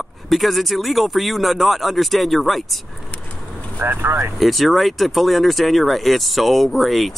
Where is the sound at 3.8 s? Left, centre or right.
Right.